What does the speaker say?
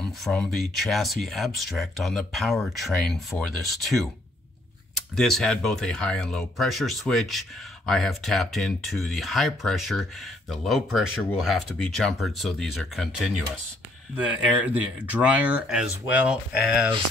From the chassis abstract on the powertrain for this too. This had both a high and low pressure switch. I have tapped into the high pressure. The low pressure will have to be jumpered, so these are continuous. The dryer as well as